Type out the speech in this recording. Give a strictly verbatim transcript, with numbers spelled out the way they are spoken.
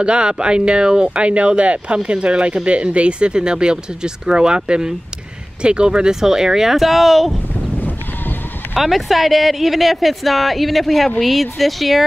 Up, I know, I know that pumpkins are like a bit invasive and they'll be able to just grow up and take over this whole area. So I'm excited, even if it's not, even if we have weeds this year.